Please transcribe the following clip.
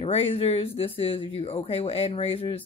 Razors, this is if you're okay with adding razors.